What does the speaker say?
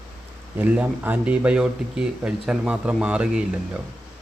എല്ലാം ആൻറ്റിബയോട്ടിക്ക് കഴിച്ചാൽ മാത്രം മാറുകയില്ലല്ലോ.